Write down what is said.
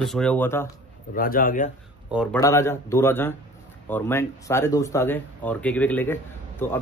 सोया हुआ था, राजा आ गया और बड़ा राजा, दो राजा हैं और मैं, सारे दोस्त आ गए और केक वेक लेके। तो अब।